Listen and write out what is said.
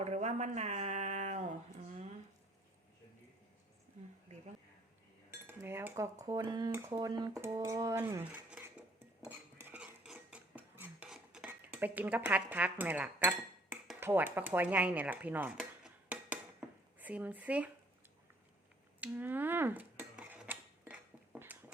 หรือว่ามะนาว บีบลง แล้วก็คนคนคน ไปกินกับผัดผักเนี่ยล่ะกับ ทอดปลาคอใหญ่เนี่ยล่ะพี่น้อง ซิมสิ